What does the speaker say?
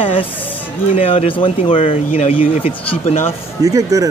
You know, there's one thing where, you know, if it's cheap enough. You get good